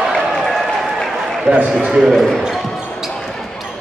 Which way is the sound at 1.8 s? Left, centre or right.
Centre.